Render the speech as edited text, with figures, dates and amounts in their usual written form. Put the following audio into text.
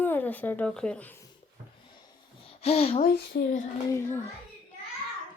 Ara sıra okuyorum. O işte.